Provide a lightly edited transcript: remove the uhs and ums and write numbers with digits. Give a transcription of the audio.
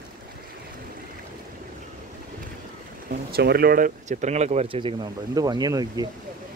ചുമരിലൂടെ ചിത്രങ്ങളൊക്കെ വരച്ച് വെച്ചേക്കുന്നുണ്ടോ, എന്ത് ഭംഗിയെന്ന് നോക്കിയേ.